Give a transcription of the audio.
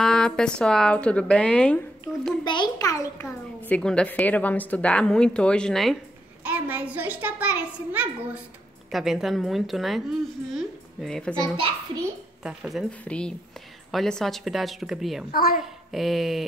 Olá, pessoal, tudo bem? Tudo bem, Calicão? Segunda-feira, vamos estudar muito hoje, né? É, mas hoje tá parecendo agosto. Tá ventando muito, né? Uhum. É, fazendo... Tá até frio. Tá fazendo frio. Olha só a atividade do Gabriel. Olha.